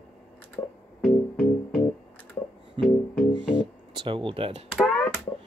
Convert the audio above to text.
Total dead.